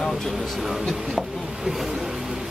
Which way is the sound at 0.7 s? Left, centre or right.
Centre.